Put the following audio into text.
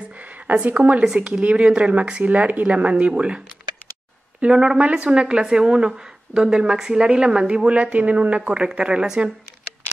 así como el desequilibrio entre el maxilar y la mandíbula. Lo normal es una clase 1, donde el maxilar y la mandíbula tienen una correcta relación.